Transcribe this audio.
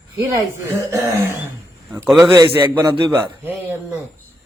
ফিরাইছে। কবে ফিরাইছে, একবার না দুইবার? হ্যাঁ, এমনি।